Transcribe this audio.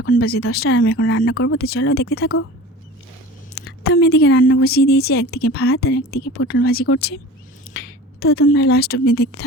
এখন বাজে 10টা, আর আমি এখন রান্না করবো। তো চলো দেখতে থাকো। তো আমি এদিকে রান্না বসিয়ে দিয়েছি, একদিকে ভাত আর একদিকে পটল ভাজি করছি। তো তোমরা লাস্ট অবধি দেখতে থাকো।